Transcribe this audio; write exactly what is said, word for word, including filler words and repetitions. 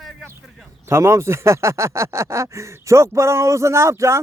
Ev yaptıracağım. Tamam. Çok paran olursa ne yapacaksın?